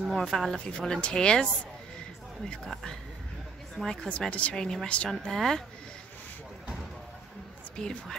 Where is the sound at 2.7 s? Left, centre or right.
Centre.